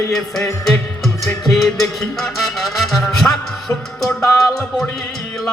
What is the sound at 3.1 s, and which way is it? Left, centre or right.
Music, centre.